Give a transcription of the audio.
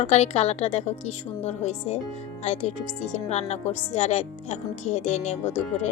তরকারি কালারটা দেখো কি সুন্দর হয়েছে। আর এত একটু চিকেন রান্না করছি, আর এখন খেয়ে দিয়ে নেব দুপুরে।